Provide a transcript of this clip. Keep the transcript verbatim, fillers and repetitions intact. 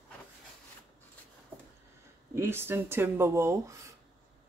Eastern Timber Wolf.